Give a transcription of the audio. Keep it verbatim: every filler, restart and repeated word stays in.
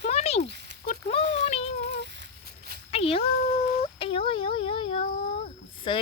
Morning, good morning. อายุอายุอายุอายุอายุ.